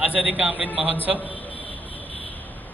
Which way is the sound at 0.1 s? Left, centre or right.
Right.